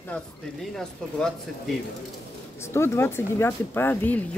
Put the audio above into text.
15 линия 129. 129 павильон.